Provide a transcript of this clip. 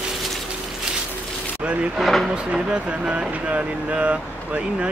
ولكل مصيبتنا إنا لله وإنا.